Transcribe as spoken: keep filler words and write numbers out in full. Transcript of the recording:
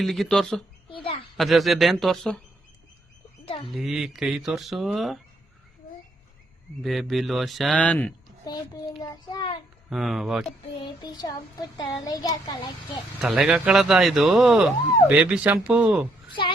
ಇಲ್ಲಿಗೆ ತೋರ್ಸು. ಇದ. ಅದೇ ಅದೇನ್ ತೋರ್ಸು. ಇಲ್ಲಿ ಕೈ ತೋರ್ಸು. Baby lotion. Baby lotion. ಹಾ, okay. Baby shampoo ತಲೆಗೆ ಹಾಕಲಕ್ಕೆ. ತಲೆಗೆ ಹಾಕೊಳ್ಳೋದ ಇದು ಬೇಬಿ ಶಾಂಪೂ?